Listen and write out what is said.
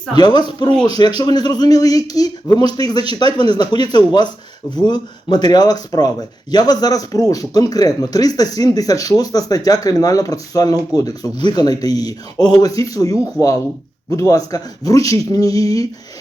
Я вас прошу, якщо ви не зрозуміли, які, ви можете їх зачитати, вони знаходяться у вас в матеріалах справи. Я вас зараз прошу конкретно 376 стаття Кримінально-процесуального кодексу. Виконайте її, оголосіть свою ухвалу, будь ласка, вручіть мені її.